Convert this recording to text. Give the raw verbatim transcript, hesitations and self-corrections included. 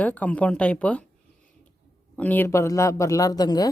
Compound type, ನೀರು ಬರ್ಲಾ ಬರ್ಲಾರ್ದಂಗೆ.